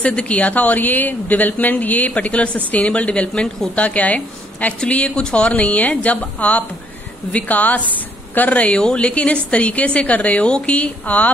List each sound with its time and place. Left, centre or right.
0.0 s a woman's voice: left